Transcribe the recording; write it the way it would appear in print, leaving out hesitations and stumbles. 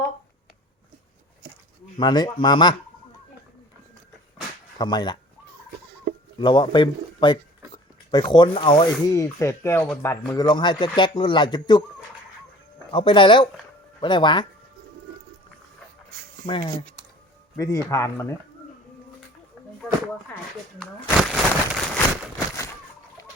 มานี่ มา มา ทำไมล่ะ เราอะไปค้นเอาไอ้ที่เศษแก้วมันบาดมือร้องไห้แจ๊กๆ เลือดไหลจุกๆ เอาไปไหนแล้ว ไปไหนวะ แม่ วิธีการมันเนี่ย มันก็กลัวขาเจ็บเนาะ